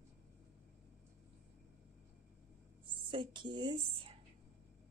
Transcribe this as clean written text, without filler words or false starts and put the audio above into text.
8.